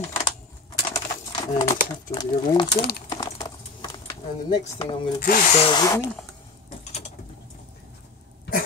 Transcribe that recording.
And have to rearrange them. And the next thing I'm going to do, bear with me.